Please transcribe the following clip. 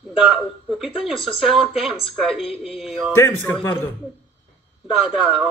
Da, u pitanju su sela Temska i Temska, pardon. Da.